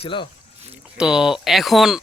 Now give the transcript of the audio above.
তো এখন।